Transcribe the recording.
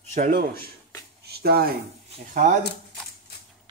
3, 2, 1.